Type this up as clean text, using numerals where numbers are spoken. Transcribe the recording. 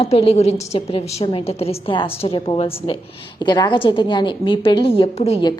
పెళ్లి గురించి చెప్పిన విషయం ఏంటో తెలిస్తే ఆశ్చర్యపోవాల్సిందే. ఇక నాగ చైతన్యాన్ని మీ పెళ్లి ఎప్పుడు, ఎక్కడ